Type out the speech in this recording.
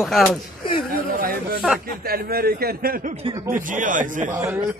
الخارج. راه يبان كي تاع الأمريكان. جي.